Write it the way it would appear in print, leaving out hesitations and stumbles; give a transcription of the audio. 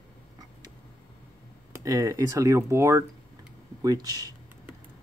It's a little board which